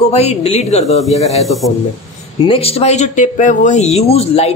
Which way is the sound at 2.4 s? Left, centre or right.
Left.